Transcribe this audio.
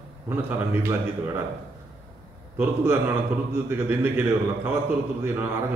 මොන තරම් නිර්ලජ්ජිත වැඩක්ද? තොරතුරු දන්නවා නම් තොරතුරු ටික දෙන්න කියලා ඉවරලා තවත් තොරතුරු තියෙනවා නම් අරගෙන.